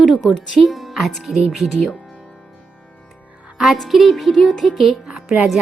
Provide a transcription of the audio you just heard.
শুরু করছি আজকের এই ভিডিও। আজকের এই ভিডিও থেকে আপনারা